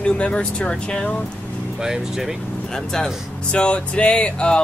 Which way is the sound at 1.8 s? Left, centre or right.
Centre.